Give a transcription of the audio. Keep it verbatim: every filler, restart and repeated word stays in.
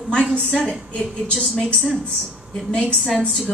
Michael said it, it, it just makes sense. It makes sense to go.